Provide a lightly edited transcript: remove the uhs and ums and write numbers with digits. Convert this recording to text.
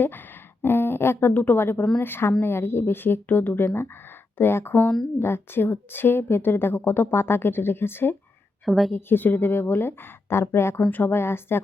একটা দুটো বাড়ি পরে, মানে সামনে আর কি, বেশি একটু দূরে না। তো এখন যাচ্ছে হচ্ছে ভেতরে, দেখো কত পাতা কেটে রেখেছে সবাইকে খিচুড়ি দেবে বলে। তারপরে এখন সবাই আসছে।